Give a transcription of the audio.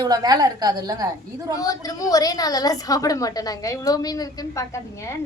இவ்வளோ வேலை இருக்காது இல்லைங்க. இது ரொம்ப திரும்ப ஒரே நாளெல்லாம் சாப்பிட மாட்டோம் நாங்கள். இவ்வளோ மீன் இருக்குன்னு பார்க்காதீங்க.